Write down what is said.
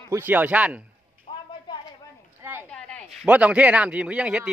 ผู้เชี่ยวชาญ ได้ บ่ต้องเทน้ำถิ่ม คือยังเห็ดต